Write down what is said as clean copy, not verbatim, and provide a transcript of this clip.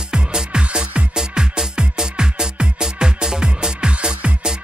(no speech)